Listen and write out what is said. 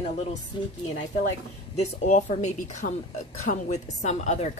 A little sneaky, and I feel like this offer may come with some other